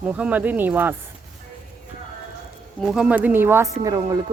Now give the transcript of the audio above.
Mohammed Nivas. Mohammed நிவாஸுங்கிறவங்களுக்கு.